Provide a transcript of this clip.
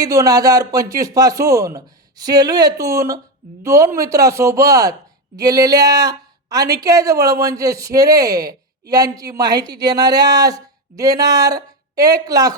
2025 पासून सेलू येथून दोन मित्रासोबत गेलेल्या अनिकेत बळवंत शेरे यांची माहिती देणाऱ्यास देणार 1 लाख.